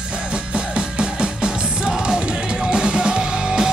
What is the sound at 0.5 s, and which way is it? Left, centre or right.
Music, right.